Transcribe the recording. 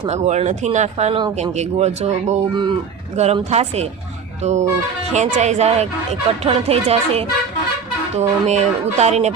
ગોળ નથી નાખવાનો, કેમ કે ગોળ જો બહુ ગરમ થશે તો ખેંચાઈ જાય, એ કઠણ થઈ જશે. તો મેં ઉતારીને.